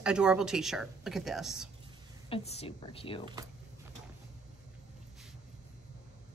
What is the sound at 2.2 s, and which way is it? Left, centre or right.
A woman's voice, centre.